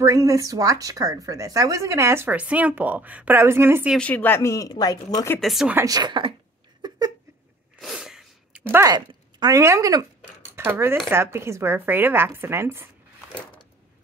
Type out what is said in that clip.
Bring the swatch card for this. I wasn't going to ask for a sample, but I was going to see if she'd let me, like, look at the swatch card. But I am going to cover this up because we're afraid of accidents.